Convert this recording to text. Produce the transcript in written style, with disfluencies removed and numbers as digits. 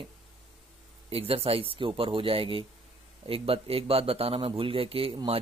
Exercise के ऊपर हो जाएगी। एक बात बताना मैं भूल गया कि।